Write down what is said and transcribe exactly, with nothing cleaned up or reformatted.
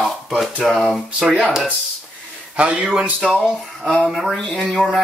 But um, so yeah, that's how you install uh, memory in your Mac.